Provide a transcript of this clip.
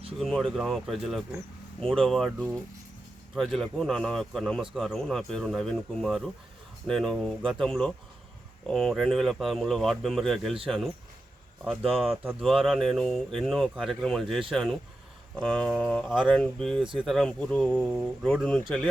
చిగురుమామిడి గ్రామ ప్రజలకు, మూడో వార్డు ప్రజలకు నా యొక్క నమస్కారం. నా పేరు నవీన్ కుమారు. నేను గతంలో 2013లో వార్డు మెంబర్గా గెలిచాను. తద్వారా నేను ఎన్నో కార్యక్రమాలు చేశాను. R&B Sitarampur road నుంచి వెళ్ళి.